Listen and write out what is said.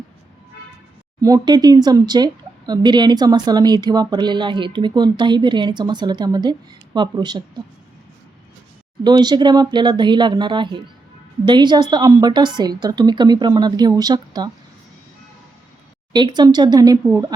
मोठे 3 चमचे बिर्याणीचा मसाला मी इथे वापरलेला आहे. तुम्ही कोणताही बिर्याणीचा मसाला त्यामध्ये वापरू शकता. 200 ग्रॅम आपल्याला दही लागणार आहे. दही जास्त आंबट असेल तर तुम्ही कमी प्रमाणात घेऊ शकता. 1 चमचा धनेपूड.